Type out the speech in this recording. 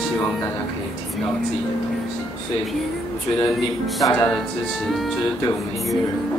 希望大家可以听到自己的东西，所以我觉得你大家的支持就是对我们音乐人。